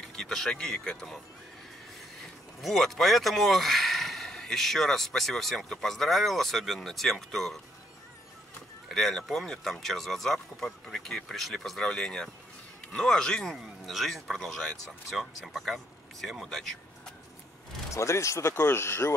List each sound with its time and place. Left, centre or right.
0.0 s speech: centre
2.6 s speech: centre
8.8 s speech: centre
17.9 s speech: left